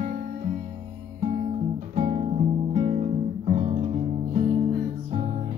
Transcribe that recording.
(no speech)